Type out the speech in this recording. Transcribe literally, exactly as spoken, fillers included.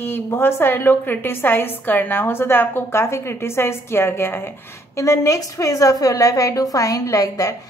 बहुत सारे लोग क्रिटिसाइज करना, हो सकता है आपको काफ़ी क्रिटिसाइज किया गया है। In the next phase of your life I do find like that.